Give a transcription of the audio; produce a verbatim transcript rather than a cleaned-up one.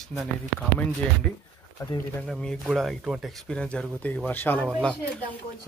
అనేది కామెంట్ చేయండి. అదేవిధంగా మీకు కూడా ఇటువంటి ఎక్స్పీరియన్స్ జరిగితే ఈ వర్షాల వల్ల.